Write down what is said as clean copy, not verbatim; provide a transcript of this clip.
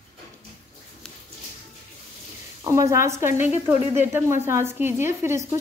और मसाज करने के थोड़ी देर तक मसाज कीजिए, फिर इसको।